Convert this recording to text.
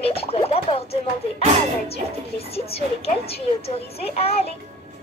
Mais tu dois d'abord demander à un adulte les sites sur lesquels tu es autorisé à aller.